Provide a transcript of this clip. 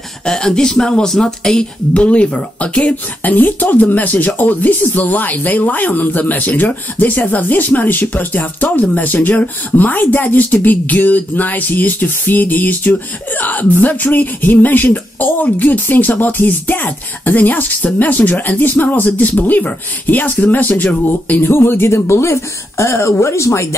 And this man was not a believer, okay? And he told the messenger, oh, this is the lie. They lie on the messenger. They said that this man is supposed to have told the messenger, my dad used to be good, nice, he used to feed, he used to, virtually, he mentioned all good things about his dad. And then he asks the messenger, and this man was a disbeliever. He asked the messenger in whom he didn't believe, where is my dad?